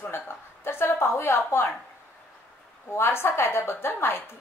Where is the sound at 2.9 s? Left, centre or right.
Left.